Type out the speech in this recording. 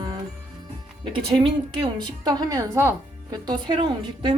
이렇게 재밌게 음식도 하면서 또 새로운 음식도 해.